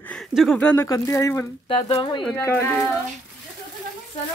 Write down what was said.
Yo comprando escondida ahí por... Está todo muy acá. Solo.